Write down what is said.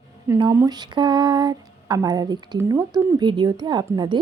নমস্কার, আমার আরেকটি নতুন ভিডিওতে আপনাদের।